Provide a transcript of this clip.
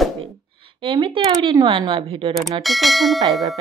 ଏମିତି ଆହୁରି ନୂଆ ନୂଆ ଭିଡ଼ିଓର ନୋଟିଫିକେସନ୍ ପାଇବା।